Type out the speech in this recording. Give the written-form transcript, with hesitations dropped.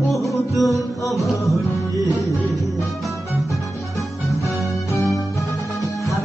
웃던 어머니.